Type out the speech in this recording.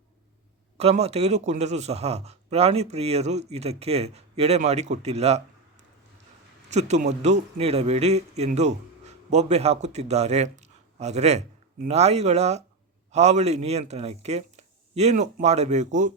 ಕ್ರಮ ತೆಗೆದುಕೊಂಡರೂ ಸಹ ಪ್ರಾಣಿ ಪ್ರಿಯರು ಇದಕ್ಕೆ ಎಡೆ ಮಾಡಿಕೊಟ್ಟಿಲ್ಲ. ಚುಚ್ಚುಮದ್ದು ನೀಡಬೇಡಿ ಎಂದು ಬೊಬ್ಬೆ ಹಾಕುತ್ತಿದ್ದಾರೆ. ಆದರೆ ನಾಯಿಗಳ ಹಾವಳಿ ನಿಯಂತ್ರಣಕ್ಕೆ ಏನು ಮಾಡಬೇಕು?